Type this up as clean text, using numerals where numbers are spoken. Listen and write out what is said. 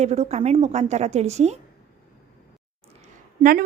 ದಯವಿಟ್ಟು ಕಮೆಂಟ್ ಮುಖಾಂತರ ತಿಳಿಸಿ. ನನ್ನ.